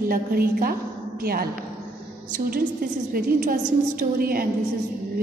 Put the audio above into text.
Lakdi Ka Pyal. Students, this is very interesting story and this is